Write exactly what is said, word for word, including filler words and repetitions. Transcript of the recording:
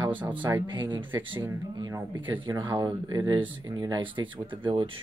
I was outside painting, fixing, you know, because you know how it is in the United States with the village.